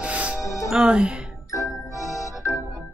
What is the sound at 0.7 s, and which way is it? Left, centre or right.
Speech, centre.